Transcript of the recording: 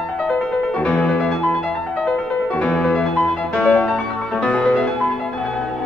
(no speech)